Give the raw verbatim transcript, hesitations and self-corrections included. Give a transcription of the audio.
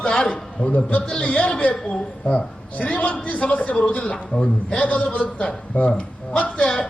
ದಾರಿ. ಹೌದಪ್ಪ. ಜೊತೆಯಲ್ಲಿ ಏನು ಬೇಕು? ಹಾ. ಶ್ರೀಮಂತಿ ಸಮಸ್ಯೆ ಬರುವುದಿಲ್ಲ. ಹೌದು. ಹೇಗಾದ್ರೂ ಬದುಕ್ತಾರೆ. ಹಾ. ಮತ್ತೆ.